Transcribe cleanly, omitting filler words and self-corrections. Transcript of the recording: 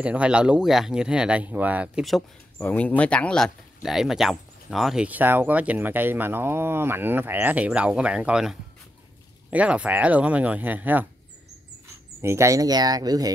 Thì nó phải lỡ lú ra như thế này đây và tiếp xúc rồi nguyên mới tắn lên để mà trồng. Đó thì sau cái quá trình mà cây mà nó mạnh nó khỏe thì bắt đầu các bạn coi nè, nó rất là khỏe luôn á mọi người ha, thấy không? Thì cây nó ra biểu hiện.